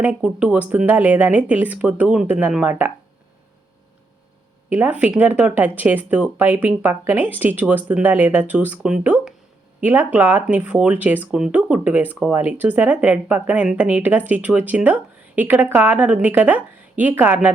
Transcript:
కుట్టు వస్తుందా లేదా అనేది తెలిసిపోతూ ఉంటుందన్నమాట. ఇలా ఫింగర్తో టచ్ చేస్తూ పైపింగ్ పక్కనే స్టిచ్ వస్తుందా లేదా చూసుకుంటూ ఇలా క్లాత్ని ఫోల్డ్ చేసుకుంటూ కుట్టు వేసుకోవాలి. చూసారా, థ్రెడ్ పక్కన ఎంత నీట్గా స్టిచ్ వచ్చిందో. ఇక్కడ కార్నర్ ఉంది కదా, ఈ కార్నర్.